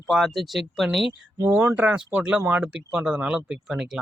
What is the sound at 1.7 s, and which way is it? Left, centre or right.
Speech, centre.